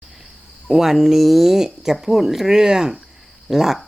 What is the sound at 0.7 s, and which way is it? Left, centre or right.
A woman's voice, centre.